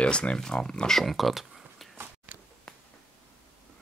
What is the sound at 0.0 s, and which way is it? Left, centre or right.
Speech, left.